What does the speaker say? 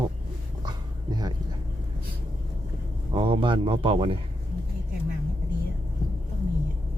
นี่ฮะ อ๋อ บ้านหมอเป่าบ่เนี่ย ที่แทงน้ำมันก็ดีอะต้องมีอะ